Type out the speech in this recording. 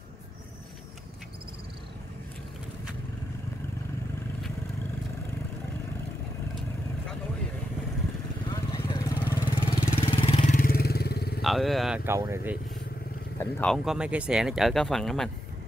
Ở cầu này thì thỉnh thoảng có mấy cái xe nó chở cá phân lắm anh.